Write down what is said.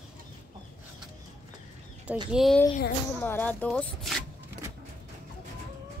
तो ये है हमारा दोस्त।